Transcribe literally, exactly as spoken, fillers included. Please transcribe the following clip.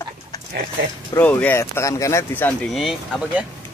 Bro, ya, tekan kene disandingi apa ya?